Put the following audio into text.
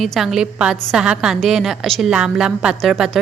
चांगले 5-6 कांदे आहे ना असे लांब लांब पातळ पातळ.